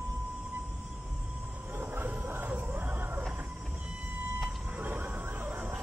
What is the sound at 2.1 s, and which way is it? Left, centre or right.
Music, right.